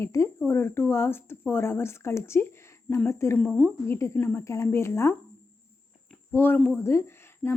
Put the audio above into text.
ஒரு 2 hours 4 hours கழித்து நம்ம திரும்பவும் வீட்டுக்கு நம்ம கிளம்பிடலாம். போகும்போது.